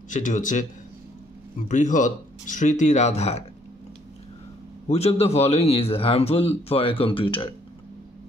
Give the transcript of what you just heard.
সেটি হচ্ছে বৃহৎ স্মৃতির আধার। Which of the following is harmful for a computer?